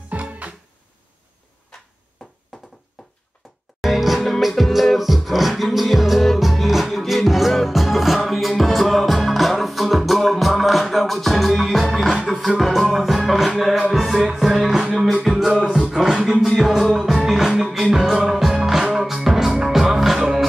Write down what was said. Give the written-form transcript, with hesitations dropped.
Ain't into making love, so come give me a hug. If you're getting rough, you can find me in the club, bottle full of bub. Mama, I got what you need if you need to feel the buzz. I'm into having sex, I ain't into making love. So come give me a hug if you're into getting rough.